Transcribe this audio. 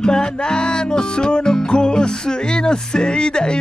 バナのその香水のせいだよ。